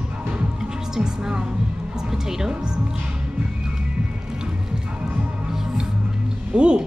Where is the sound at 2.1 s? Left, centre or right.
Centre.